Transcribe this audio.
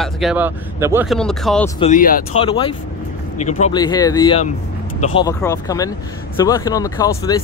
Together. They're working on the cars for the Tidalwave. You can probably hear the hovercraft coming. So working on the cars for this.